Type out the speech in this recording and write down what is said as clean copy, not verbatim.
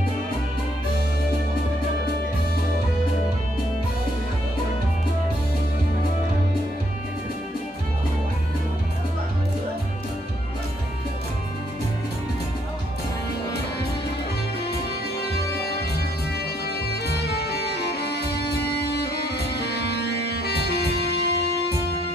(no speech)